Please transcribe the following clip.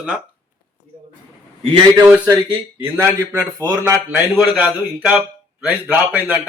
ఈ ఐటమ్ వచ్చేసరికి ఇందాక చెప్పినట్టు 409 కూడా కాదు, ఇంకా ప్రైస్ డ్రాప్ అయిందంట.